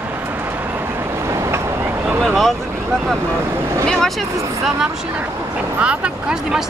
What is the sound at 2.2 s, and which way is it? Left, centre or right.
Vehicle, centre.